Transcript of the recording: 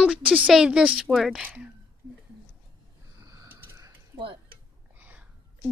To say this word. What?